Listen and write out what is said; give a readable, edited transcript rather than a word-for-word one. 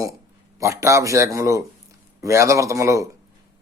పట్టాభిషేకములు, వేదవ్రతములు.